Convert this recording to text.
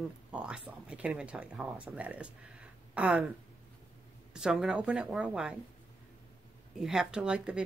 Awesome. I can't even tell you how awesome that is. So I'm going to open it worldwide. You have to like the video.